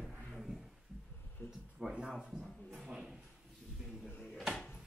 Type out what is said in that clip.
But right now, for example, the time, this was filmed it later.